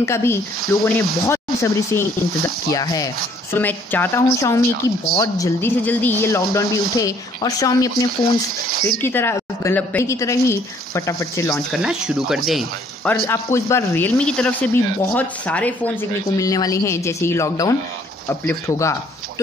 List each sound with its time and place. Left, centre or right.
0.0 s speech: centre
8.6 s speech: right
9.0 s speech: centre
11.7 s speech: centre
13.1 s speech: centre